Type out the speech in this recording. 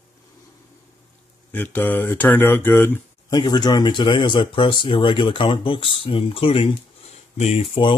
It turned out good. Thank you for joining me today as I press irregular comic books, including the foil.